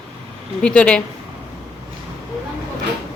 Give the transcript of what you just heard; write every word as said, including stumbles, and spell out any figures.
ভিতরে।